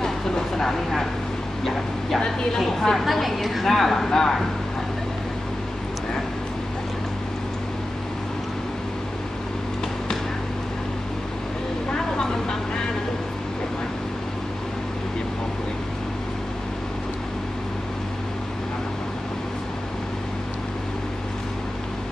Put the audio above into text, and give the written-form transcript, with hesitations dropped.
สนุกสนานนี่ฮะ อยาก นาทีละ เคียงข้าง ตั้งอย่างเงี้ย หน้าหลังได้ นะ ถ้าระวังมันบังหน้านะลูก เก็บไว้ เตรียมพร้อมตัวเอง